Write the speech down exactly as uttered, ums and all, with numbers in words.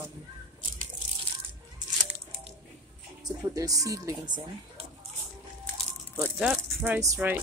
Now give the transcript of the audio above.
to put their seedlings in. But that price right